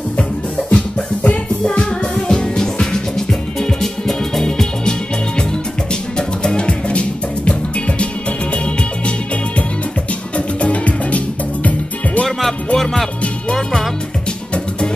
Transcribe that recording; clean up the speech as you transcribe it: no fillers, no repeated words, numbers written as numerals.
It's nice. Warm up, warm up. Warm up.